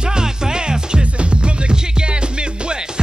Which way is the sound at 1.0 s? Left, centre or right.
Right.